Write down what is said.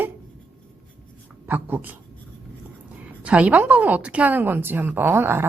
바꾸기. 자, 이 방법은 어떻게 하는 건지 한번 알아.